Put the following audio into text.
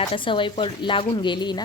आता सवय लागून गेली ना.